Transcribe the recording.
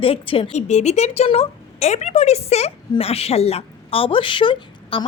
দেখছেন। এই বেবিদের জন্য এভরিবডি সে মাশাল্লাহ। অবশ্যই।